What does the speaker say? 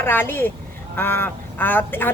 Rally.